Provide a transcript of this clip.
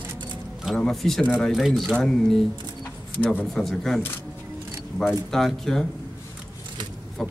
Hanamafisana raha ilaina izany ny finiavan'ny fanjakana mba hitarika.